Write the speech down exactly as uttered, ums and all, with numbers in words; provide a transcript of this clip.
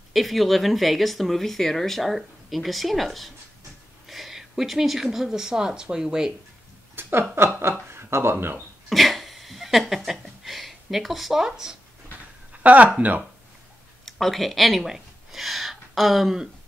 If you live in Vegas, the movie theaters are in casinos, which means you can play the slots while you wait. How about no? Nickel slots? Ah, no. Okay, anyway. Um,